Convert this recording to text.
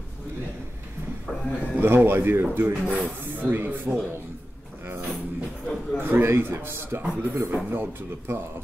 The whole idea of doing more free form, creative stuff with a bit of a nod to the past.